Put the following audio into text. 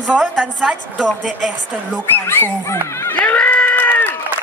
Wollt, dann seid doch der erste Lokalforum.